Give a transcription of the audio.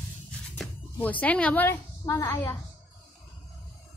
Husen nggak boleh. Mana ayah?